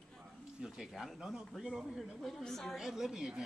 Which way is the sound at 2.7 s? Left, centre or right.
Centre.